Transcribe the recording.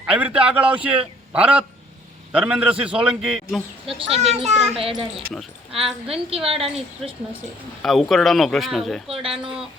આવી રીતે આગળ આવશે ભારત. ધર્મેન્દ્રસિંહ સોલંકી. દક્ષાબેન વિશ્રામભાઈ અડાણિયા. આ ગંદકીવાળાની જ પ્રશ્ન છે. આ ઉકરડાનો પ્રશ્ન છે. ઉકરડાનો.